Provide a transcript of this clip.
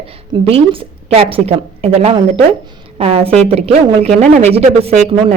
Beans, capsicum இதெல்லாம் வந்துட்டு சேர்த்துருக்கேன். உங்களுக்கு என்னென்ன வெஜிடபிள்ஸ் சேர்க்கணும்னு.